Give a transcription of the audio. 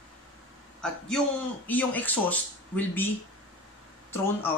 At yung iyong exhaust will be thrown out.